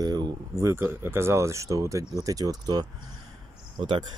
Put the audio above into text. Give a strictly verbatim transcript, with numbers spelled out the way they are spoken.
Вы оказалось, что вот, вот эти вот, кто вот так.